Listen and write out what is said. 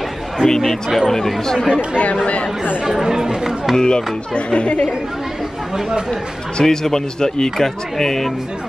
We need to get one of these. Love these, don't we? So these are the ones that you get in.